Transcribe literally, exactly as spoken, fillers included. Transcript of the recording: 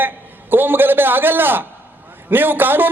ಕೋಮು ಗಲಭೆ ಆಗಲ್ಲ. ನೀವು ಕಾನೂನು.